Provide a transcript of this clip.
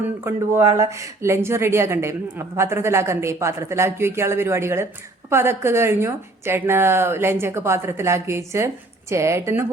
കൊണ്ടുപോകാനുള്ള ലഞ്ച് റെഡിയാക്കണ്ടേ, അപ്പോൾ പാത്രത്തിലാക്കണ്ടേ, പാത്രത്തിലാക്കി വയ്ക്കാനുള്ള പരിപാടികൾ. അപ്പോൾ അതൊക്കെ കഴിഞ്ഞു. ചേട്ടന് ലഞ്ചൊക്കെ പാത്രത്തിലാക്കി വെച്ച് ചേട്ടന്.